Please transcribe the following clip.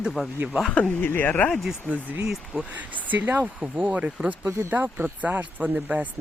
Євангелія, радісну звістку, зціляв хворих, розповідав про Царство Небесне.